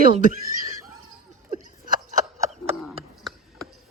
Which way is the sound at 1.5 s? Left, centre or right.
Right.